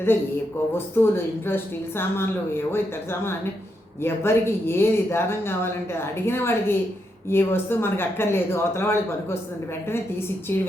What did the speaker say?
లేదా ఏ వస్తువులు, ఇంట్లో స్టీల్ సామాన్లు, ఏవో ఇతర సామాన్లు అన్నీ ఎవరికి ఏది దానం కావాలంటే అడిగిన వాడికి ఈ వస్తువు మనకు అక్కర్లేదు, అవతల వాళ్ళకి పనికొస్తుందంటే వెంటనే తీసి ఇచ్చి.